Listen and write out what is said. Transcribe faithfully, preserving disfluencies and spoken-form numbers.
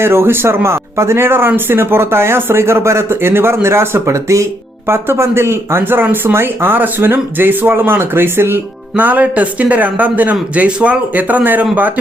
രോഹിത് ശർമ്മ, പതിനേഴ് റൺസിന് പുറത്തായ ശ്രീകർ ഭരത് എന്നിവർ നിരാശപ്പെടുത്തി. പത്ത് പന്തിൽ അഞ്ച് റൺസുമായി ആർ അശ്വിനും ജയ്സ്വാളുമാണ് ക്രീസിൽ. നാളെ ടെസ്റ്റിന്റെ രണ്ടാം ദിനം ജയ്സ്വാൾ എത്ര നേരം ബാറ്റ്.